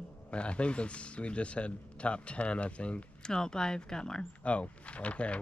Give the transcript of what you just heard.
I think that's, we just had top 10, I think. Oh, I've got more. Oh, okay.